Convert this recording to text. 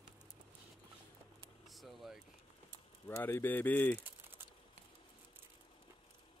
So like, Roddy baby.